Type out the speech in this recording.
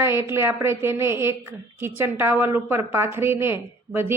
એટલે આપણે તેને એક કિચન ટાવલ ઉપર પાથરીને બધી.